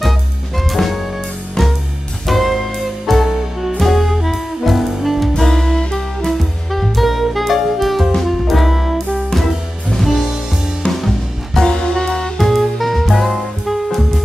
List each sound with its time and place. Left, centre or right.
0.6 s jazz: centre
1.6 s music: centre
2.2 s music: centre
5.4 s music: centre
6.7 s saxophone: centre
8.2 s music: centre
10.9 s music: centre
11.6 s music: left
12.4 s music: centre